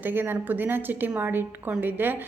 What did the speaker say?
ಜೊತೆಗೆ ನಾನು ಪುದೀನ ಚಟ್ನಿ ಮಾಡಿ ಇಟ್ಕೊಂಡಿದ್ದೆ.